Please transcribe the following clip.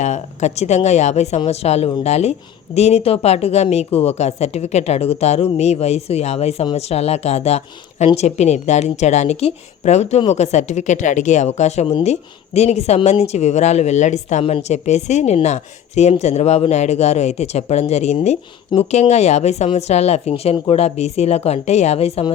ఖచ్చితంగా 50 సంవత్సరాలు ఉండాలి. దీనితో పాటుగా మీకు ఒక సర్టిఫికెట్ అడుగుతారు. మీ వయసు 50 సంవత్సరాలా కాదా అని చెప్పి నిర్ధారించడానికి ప్రభుత్వం ఒక సర్టిఫికెట్ అడిగే అవకాశం ఉంది. దీనికి సంబంధించి వివరాలు వెల్లడిస్తామని చెప్పేసి నిన్న సీఎం చంద్రబాబు నాయుడు గారు అయితే చెప్పడం జరిగింది. ముఖ్యంగా 50 సంవత్సరాల పెన్షన్ కూడా బీసీలకు అంటే 50